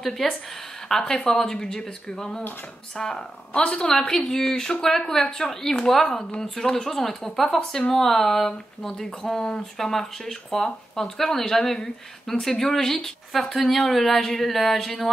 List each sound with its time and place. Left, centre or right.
0.2 s speech: centre
0.8 s speech: centre
3.5 s a woman's voice: left; by 15.0 s centre